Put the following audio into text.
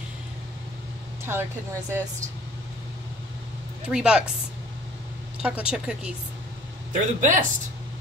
Tyler couldn't resist. $3. Chocolate chip cookies. They're the best.